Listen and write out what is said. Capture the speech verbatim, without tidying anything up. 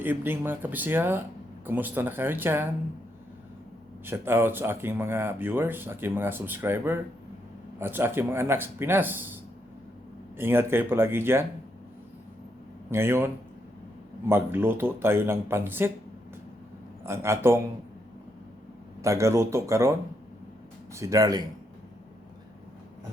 Evening, mga kabisaya. Kumusta na kayo dyan? Shout out sa aking mga viewers, aking mga subscriber, at sa aking mga anak sa Pinas. Ingat kayo palagi dyan. Ngayon, magluto tayo ng pansit. Ang atong tagaluto karon, si Darling.